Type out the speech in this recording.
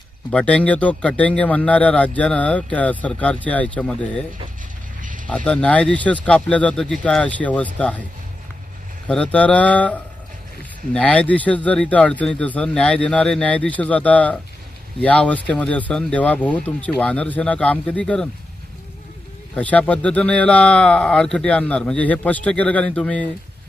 बटेंगे तो कटेंगे म्हणणाऱ्या राज्यानं सरकारच्या ह्याच्यामध्ये आता न्यायाधीशच कापल्या जातं की काय अशी अवस्था आहे. खरं तर न्यायाधीशच जर इथं अडचणीत असन, न्याय देणारे न्यायाधीशच आता या अवस्थेमध्ये असन, देवाभाऊ, तुमची वानरसेना काम कधी करन? कशा पद्धतीने याला आडखटी आणणार? म्हणजे हे स्पष्ट केलं का नाही तुम्ही?